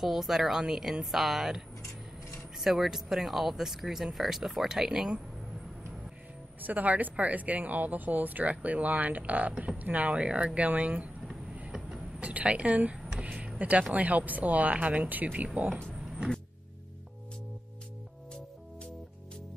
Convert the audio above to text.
Holes that are on the inside. So we're just putting all of the screws in first before tightening. So the hardest part is getting all the holes directly lined up. Now we are going to tighten. It definitely helps a lot having two people.